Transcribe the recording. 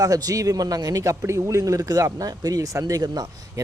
ஜீவியம் பண்ணாங்க. இன்னைக்கு அப்படி ஊழியங்கள் இருக்குதா அப்படின்னா பெரிய சந்தேகம் தான்.